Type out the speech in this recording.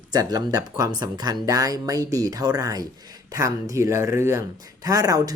จัดลำดับความสำคัญได้ไม่ดีเท่าไหร่ ทำทีละเรื่อง ถ้าเรา